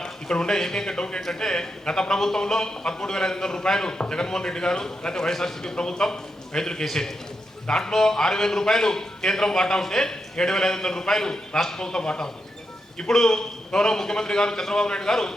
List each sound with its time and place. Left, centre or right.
0.0 s speech: left
1.2 s a man's voice: centre